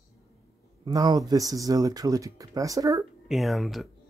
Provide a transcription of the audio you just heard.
Now this is the electrolytic capacitor, and